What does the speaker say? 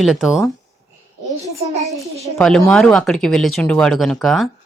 పలుమారు అక్కడికి వెళ్ళుచుండువాడు గనుక.